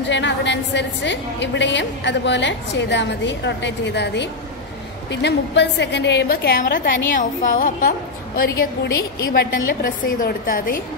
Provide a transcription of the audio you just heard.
ചെയ്യണം, അതിനനുസരിച്ച് ഇവിടെയും അതുപോലെ ചെയ്താൽ മതി, റൊട്ടേറ്റ് ചെയ്താൽ മതി. പിന്നെ 30 സെക്കൻഡ് കഴിയുമ്പോൾ ക്യാമറ തനിയെ ഓഫാവും. അപ്പം ഒരിക്കൽ കൂടി ഈ ബട്ടണിൽ പ്രസ് ചെയ്ത് കൊടുത്താൽ മതി.